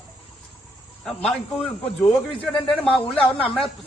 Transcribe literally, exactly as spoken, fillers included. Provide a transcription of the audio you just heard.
మా ఇంకో ఇంకో జోక్ విషయం ఏంటంటే మా ఊళ్ళో ఎవరిని అమ్మే.